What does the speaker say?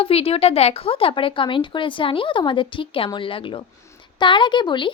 ভিডিওটা দেখো, তারপরে কমেন্ট করে জানিও তোমাদের ঠিক কেমন লাগলো। তার আগে বলি,